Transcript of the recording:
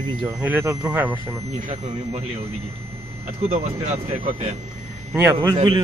Видео. Или это другая машина? Нет, как вы могли увидеть? Откуда у вас пиратская копия? Нет, вы же были.